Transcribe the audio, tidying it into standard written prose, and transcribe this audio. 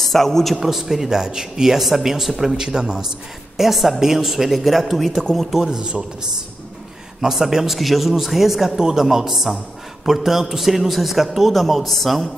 Saúde e prosperidade. E essa bênção é prometida a nós. Essa bênção, ela é gratuita como todas as outras. Nós sabemos que Jesus nos resgatou da maldição. Portanto, se Ele nos resgatou da maldição,